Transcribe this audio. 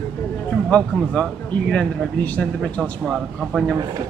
Tüm halkımıza bilgilendirme, bilinçlendirme çalışmaları kampanyamız.